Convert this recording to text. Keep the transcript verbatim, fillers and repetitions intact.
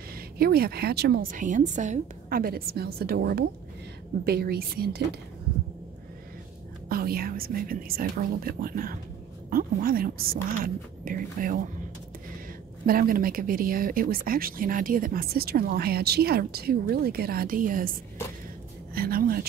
Here we have Hatchimals hand soap. I bet it smells adorable. Berry scented. Oh yeah, I was moving these over a little bit, wasn't I? I don't know why they don't slide very well. But I'm gonna make a video. It was actually an idea that my sister-in-law had. She had two really good ideas, and I'm gonna